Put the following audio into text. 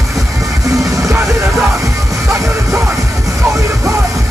Got in the dark, back in the talk, only the part.